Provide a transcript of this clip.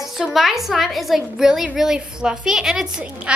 So my slime is really, really fluffy, and it's